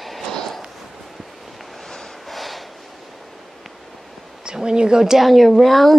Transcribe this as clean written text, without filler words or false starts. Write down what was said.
So when you go down, you're round.